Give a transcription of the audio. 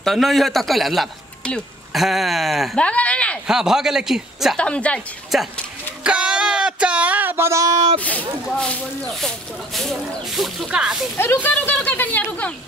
त नहीं है त कैला लाभ लू। हां भऽ गेलै ने? हां भऽ गेलै की। चल त हम जाइ छी। चल काचा बादाम। ठुका दे। रुका रुका रुका कनिया रुका।